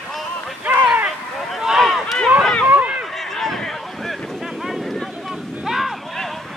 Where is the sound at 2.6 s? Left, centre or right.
Right.